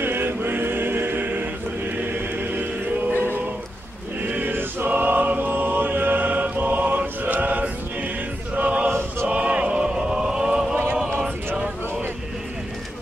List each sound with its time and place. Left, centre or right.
0.0 s choir: right
4.3 s choir: right
8.5 s male singing: right
9.3 s a sound: right